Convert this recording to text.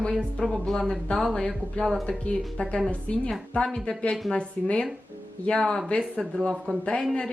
Моя спроба була невдала, я купляла таке насіння. Там іде 5 насінин. Я висадила в контейнері.